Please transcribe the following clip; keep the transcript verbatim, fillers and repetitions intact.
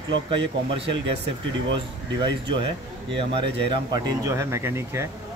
Clock का ये commercial gas safety device device जो है, ये हमारे जयराम पाटिल जो है मैकेनिक है।